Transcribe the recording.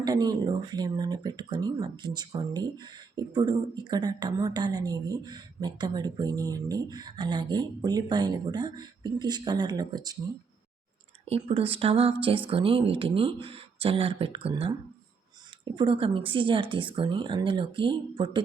మంటని లో ఫ్లేమ్లోనే పెట్టుకొని మగ్గించుకోండి. ఇప్పుడు ఇక్కడ టమోటాలు అనేవి మెత్తబడిపోయినాయండి. అలాగే ఉల్లిపాయలు కూడా పింకిష్ కలర్లోకి వచ్చినాయి. ఇప్పుడు స్టవ్ ఆఫ్ చేసుకొని వీటిని చల్లారి పెట్టుకుందాం. ఇప్పుడు ఒక మిక్సీ జార్ తీసుకొని అందులోకి పొట్టు.